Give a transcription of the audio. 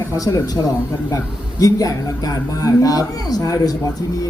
เขาเฉลิมฉลองกันแบบยิ่งใหญ่อลังการมาก ครับ ใช่โดยเฉพาะที่นี่